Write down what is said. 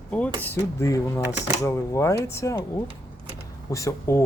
От сюди у нас заливається. Оп. Ось. О.